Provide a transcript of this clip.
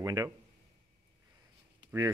Window. Rear